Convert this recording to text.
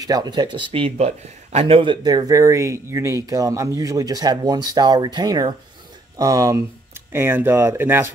Out to Texas Speed, but I know that they're very unique. I'm usually just had one style retainer, and that's